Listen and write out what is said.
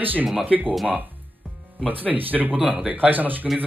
自身も結構常にしてることなので、会社の仕組み作